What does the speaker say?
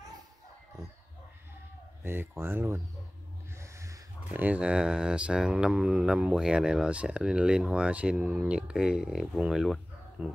Phê quá luôn. Thế là sang năm mùa hè này nó sẽ lên hoa trên những cái vùng này luôn.